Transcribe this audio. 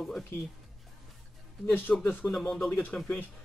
Aqui neste jogo da segunda mão da Liga dos Campeões.